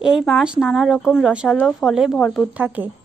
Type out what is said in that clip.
এই মাস নানা রকম রসালো ফলে ভরপুর থাকে।